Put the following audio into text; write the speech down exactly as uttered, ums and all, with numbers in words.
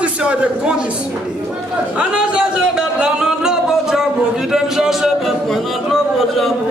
Conditions et des conditions. On a cherché bête là dans l'eau pour diable, qui t'aime chercher bête dans l'eau pour diable.